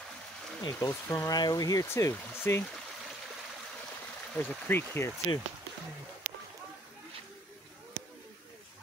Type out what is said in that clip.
It goes from right over here too. You see? There's a creek here too.